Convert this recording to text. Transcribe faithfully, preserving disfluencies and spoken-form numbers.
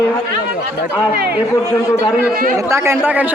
আজ এ পর্যন্ত দাঁড়িয়েছে। তাকান তাকান।